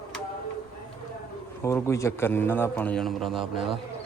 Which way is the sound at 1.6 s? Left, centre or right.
Centre.